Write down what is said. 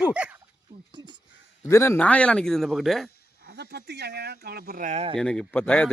இது என்ன நாயெல்லாம் நிற்கிது இந்த பக்கத்து? அதை பத்தி ஏன் கவலைப்படுற? எனக்கு இப்போ தயா.